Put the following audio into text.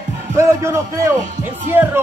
Pero yo no creo, encierro.